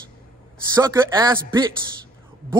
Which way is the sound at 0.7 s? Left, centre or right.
Centre.